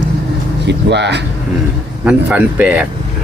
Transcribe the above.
คิดว่า มันฝันแปลก